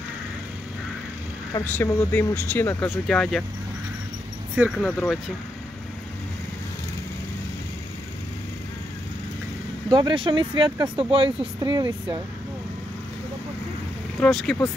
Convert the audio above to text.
Там ще молодий мужчина, кажу, дядя. Цирк на дроті. Добре, що ми, Святка, з тобою зустрілися. Трошки.